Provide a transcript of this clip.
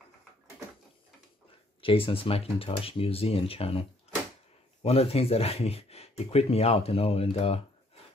Jason's Macintosh Museum channel. One of the things that it quit me out, you know, and.